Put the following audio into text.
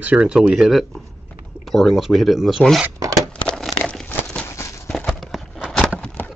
Here until we hit it, or unless we hit it in this one.